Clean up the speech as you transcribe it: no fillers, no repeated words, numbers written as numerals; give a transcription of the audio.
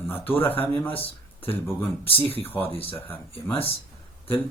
Natura ham emas, til bugun psixik hodisa ham emas, til.